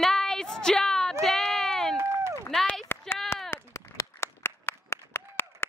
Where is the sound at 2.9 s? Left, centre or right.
Left.